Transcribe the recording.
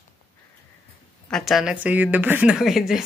अचानक से युद्ध बंद हो गए।